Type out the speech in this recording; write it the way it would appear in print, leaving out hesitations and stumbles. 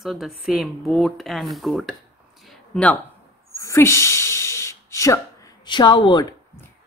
The same, boat and goat. Now, fish, sh word.